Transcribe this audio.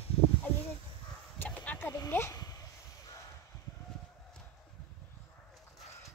अब इसे चपटा करेंगे।